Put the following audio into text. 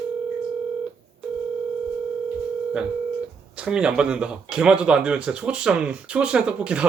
야, 창민이 안 받는다. 걔마저도 안 되면 진짜 초고추장 떡볶이다.